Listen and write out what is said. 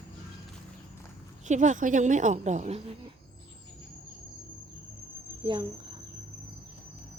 คิดว่าเขายังไม่ออกดอกนะคะ ยังค่ะ